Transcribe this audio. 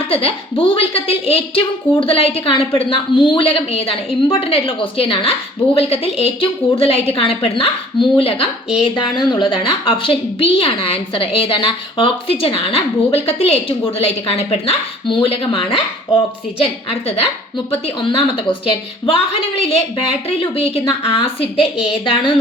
അടുത്തത് ഭൂവൽക്കത്തിൽ ഏറ്റവും കൂടുതലായിട്ട് കാണപ്പെടുന്ന മൂലകം ഏതാണ്? ഇമ്പോർട്ടന്റ് ആയിട്ടുള്ള ക്വസ്റ്റ്യൻ ആണ്. ഭൂവൽക്കത്തിൽ ഏറ്റവും കൂടുതലായിട്ട് കാണപ്പെടുന്ന മൂലകം ഏതാണ് എന്നുള്ളതാണ്. ഓപ്ഷൻ ബി ആണ് ആൻസർ. ഏതാണ്? ഓക്സിജൻ ആണ്. ഭൂവൽക്കത്തിൽ ഏറ്റവും കൂടുതലായിട്ട് കാണപ്പെടുന്ന മൂലകമാണ് ഓക്സിജൻ. അടുത്തത് 31-ാമത്തെ ക്വസ്റ്റ്യൻ, വാഹനങ്ങളിലെ ബാറ്ററിയിൽ ഉപയോഗിക്കുന്ന ആസിഡ് ഏതാണ്?